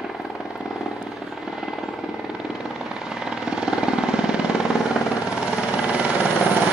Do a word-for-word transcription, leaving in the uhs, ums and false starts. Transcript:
(no speech)